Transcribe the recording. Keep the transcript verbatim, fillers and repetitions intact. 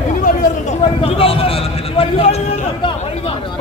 പ്രതാപകാലത്തിൽ.